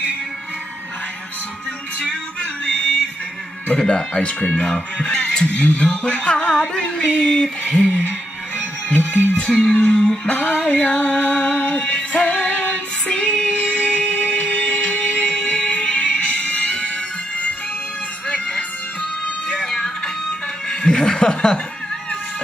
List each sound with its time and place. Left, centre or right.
3.7 s music: left
7.4 s a sound: centre
8.8 s music: left
9.5 s a sound: centre
9.8 s music: centre
12.5 s female singing: left
15.6 s music: left
18.3 s music: left
19.5 s music: centre
20.8 s chuckle: centre